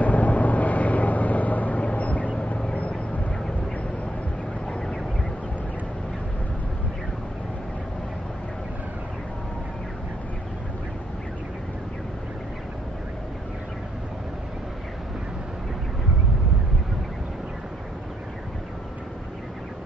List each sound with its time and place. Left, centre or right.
0.0 s vehicle: left